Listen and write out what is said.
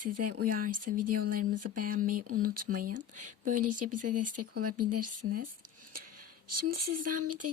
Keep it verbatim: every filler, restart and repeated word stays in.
Size uyarsa videolarımızı beğenmeyi unutmayın. Böylece bize destek olabilirsiniz. Şimdi sizden bir de